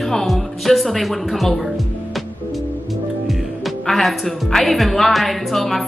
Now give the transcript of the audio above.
Home just so they wouldn't come over. Yeah. I have to. I even lied and told my